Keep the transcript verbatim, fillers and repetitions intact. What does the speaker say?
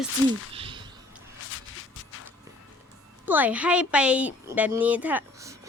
สิ ปล่อยให้ไปแบบนี้ถ้า